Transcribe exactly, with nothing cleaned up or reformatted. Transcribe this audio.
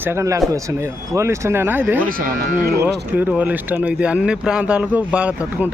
Second lactation హోలిస్టనేనా ఇది? Pure Holstein. ఇది అన్ని ప్రాంతాలకు బాగా తట్టుకుంటుంది.